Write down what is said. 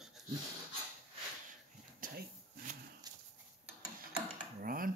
Tight. We're on.